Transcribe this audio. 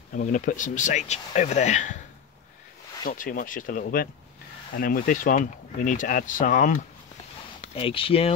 And we're going to put some sage over there. Not too much, just a little bit. And then with this one, we need to add some eggshell.